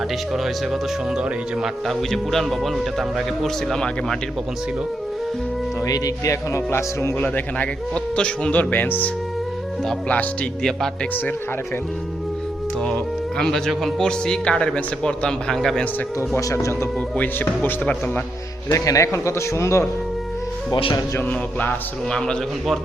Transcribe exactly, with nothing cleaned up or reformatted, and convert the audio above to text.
Artist করা হয়েছে কত সুন্দর। এই যে মাঠটা, ওই যে পুরান ভবন, ওইটাতে আমরা আগে পড়ছিলাম, আগে মাটির ভবন ছিল। তো এই দিক দিয়ে এখনো ক্লাসরুমগুলো দেখেন, আগে কত সুন্দর বেঞ্চ, তা প্লাস্টিক দিয়ে পারটেক্সের আরএফএল। তো আমরা যখন পড়ছি কাঠের বেঞ্চে পড়তাম, ভাঙ্গা বেঞ্চ থাকতো, বসার জন্য বসে বসতে পারতাম না। দেখেন এখন কত সুন্দর বসার জন্য ক্লাসরুম। আমরা যখন পড়তাম।